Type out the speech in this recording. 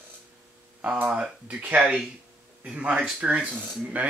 Ducati, in my experience with many